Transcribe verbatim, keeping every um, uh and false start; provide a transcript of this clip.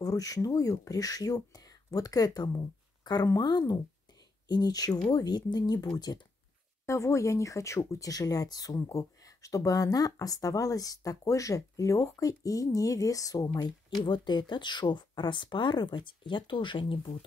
вручную пришью вот к этому карману, и ничего видно не будет. Того я не хочу утяжелять сумку, чтобы она оставалась такой же легкой и невесомой. И вот этот шов распарывать я тоже не буду.